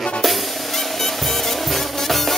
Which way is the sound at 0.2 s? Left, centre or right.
Centre.